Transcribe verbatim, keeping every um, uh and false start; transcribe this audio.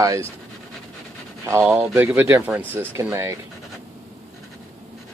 How big of a difference this can make.